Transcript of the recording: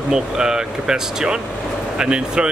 More capacity on, and then throw